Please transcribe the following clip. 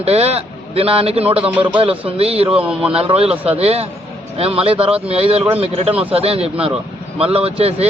అంటే దినానికి 190 రూపాయలు వస్తుంది, 20 నెల రోజులు వస్తుంది. మళ్ళీ తర్వాత మీ 5,000 కూడా మీకు రిటర్న్ వస్తుంది అని చెప్పినారు. మళ్ళీ వచ్చేసి.